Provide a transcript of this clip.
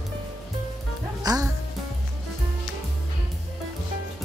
Ah.